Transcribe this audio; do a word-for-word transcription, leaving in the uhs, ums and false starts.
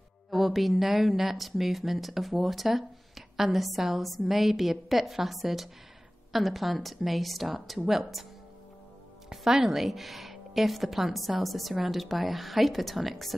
There will be no net movement of water, and the cells may be a bit flaccid and the plant may start to wilt. Finally, if the plant cells are surrounded by a hypertonic solution,